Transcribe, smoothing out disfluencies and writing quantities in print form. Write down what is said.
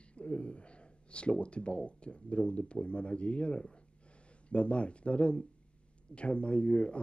slå tillbaka beroende på hur man agerar. Men marknaden kan man ju.